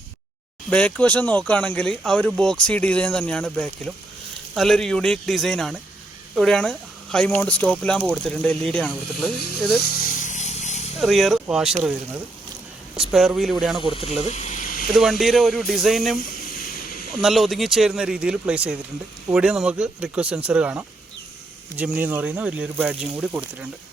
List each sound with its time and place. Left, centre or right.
0.7 s speech: centre
9.8 s a sound: left
11.0 s speech: centre
13.0 s speech: centre
13.8 s speech: left
14.3 s a sound: left
15.2 s speech: centre
16.3 s vehicle: left
17.2 s speech: centre